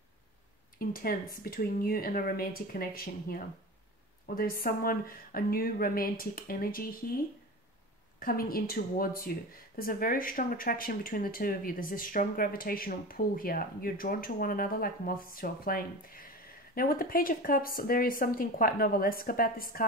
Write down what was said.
Intense between you and a romantic connection here. Or there's someone, a new romantic energy here coming in towards you. There's a very strong attraction between the two of you. There's this strong gravitational pull here. You're drawn to one another like moths to a flame. Now with the Page of Cups, there is something quite novelesque about this card.